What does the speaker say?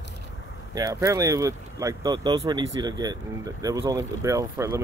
Yeah, apparently it was like those weren't easy to get, and it was only available for a limited.